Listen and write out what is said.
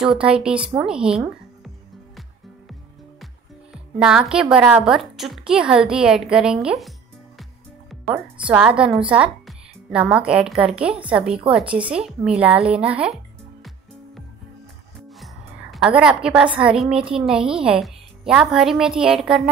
1/4 teaspoon हींग, ना के बराबर चुटकी हल्दी ऐड करेंगे और स्वाद अनुसार नमक ऐड करके सभी को अच्छे से मिला लेना है। अगर आपके पास हरी मेथी नहीं है या आप हरी मेथी ऐड करना।